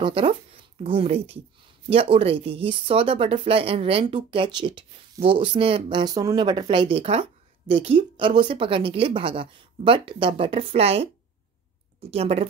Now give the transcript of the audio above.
तरफ घूम रही थी या उड़ रही थी। He saw the butterfly and ran to catch it. वो उसने, सोनू ने बटरफ्लाई देखी और वो उसे पकड़ने के लिए भागा। But the butterfly, क्योंकि यहाँ बटरफ्लाई।